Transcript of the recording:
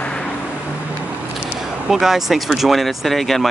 Well, guys, thanks for joining us today. Again, my